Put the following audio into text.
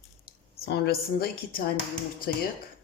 Sonrasında 2 tane yumurtayı.